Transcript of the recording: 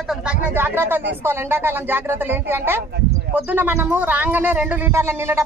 తగిన జాగ్రత్తలు తీసుకోవాలి. ఎండాకాలం జాగ్రత్తలు ఏంటి అంటే, పొద్దున్న మనము రాగానే 2 లీటర్ల నీళ్ళ.